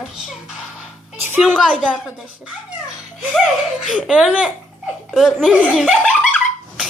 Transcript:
Tipim kaydı arkadaşlar. Öğretmenim.